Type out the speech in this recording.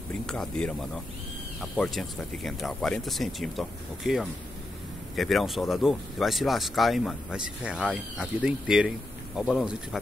Brincadeira, mano, ó. A portinha que você vai ter que entrar, ó, 40 centímetros, ó. Ok, ó, mano? Quer virar um soldador? Você vai se lascar, hein, mano. Vai se ferrar, hein? A vida inteira, hein? Ó o balãozinho que você vai.